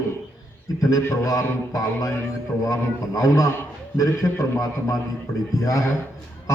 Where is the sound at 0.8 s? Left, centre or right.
Left.